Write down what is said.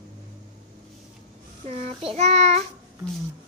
Nah, apik ta?